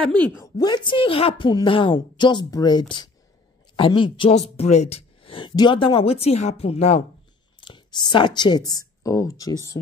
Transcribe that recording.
I mean, wetin happen now? Just bread. I mean, just bread. The other one, wetin happen now? Sachet. Oh, Jesus.